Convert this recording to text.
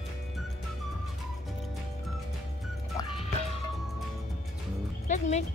Let me.